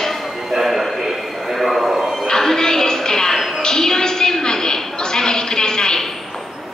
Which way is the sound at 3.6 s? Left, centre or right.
Centre.